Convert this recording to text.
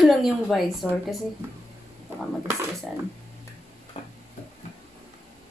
Lang yung visor kasi baka magasgasan.